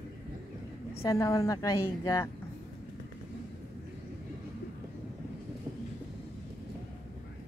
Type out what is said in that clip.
Sana all nakahiga.